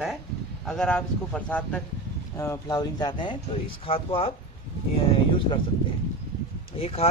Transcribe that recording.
है। अगर आप इसको बरसात तक फ्लावरिंग चाहते हैं तो इस खाद को आप यूज़ कर सकते हैं। ये खाद।